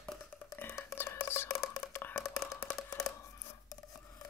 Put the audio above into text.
And soon I will film.